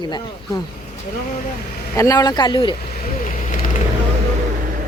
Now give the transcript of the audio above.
ആ, എറണാകുളം കല്ലൂര്.